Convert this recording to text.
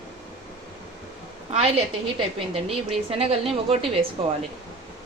Oil అయితే heat అయిపోయిందండి. ఇప్పుడు ఈ శనగల్ని ఒకటి వేసుకోవాలి.